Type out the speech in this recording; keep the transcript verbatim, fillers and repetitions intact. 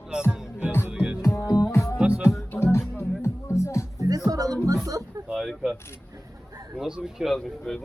Lazım bu kirazları gerçekten. Nasıl? Size soralım nasıl? Harika. Bu nasıl bir kirazmış böyle?